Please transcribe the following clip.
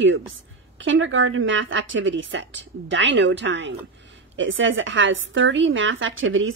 Cubes Kindergarten Math Activity Set, Dino Time. It says it has 30 math activities.